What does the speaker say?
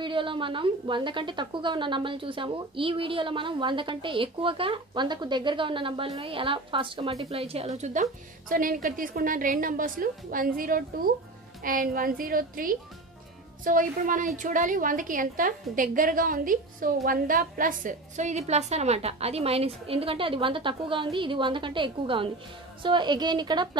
వీడియోలో మనం 100 కంటే తక్కువగా ఉన్న నంబర్లు చూసాము. ఈ వీడియోలో మనం 100 కంటే ఎక్కువగా, 100కు దగ్గరగా ఉన్న నంబర్లను ఎలా ఫాస్ట్గా మల్టిప్లై చేయాలో చూద్దాం. సో నేను ఇక్కడ తీసుకున్నాను రెండు నంబర్స్లు, 102 అండ్ 103. సో ఇప్పుడు మనం ఇది చూడాలి 100కి ఎంత దగ్గరగా ఉంది. So 100 plus, so ఇది ప్లస్ అనమాట, అది మైనస్, ఎందుకంటే అది 100 తక్కువగా ఉంది, ఇది 100 కంటే ఎక్కువగా ఉంది. సో అగైన్ ఇక్కడ